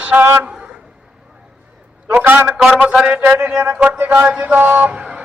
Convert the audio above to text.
দোকান কর্মচারী trade union কর্তৃক আয়োজিত।